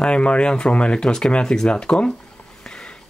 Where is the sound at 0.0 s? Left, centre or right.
Left.